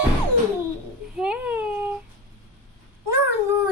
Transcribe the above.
Hey. No.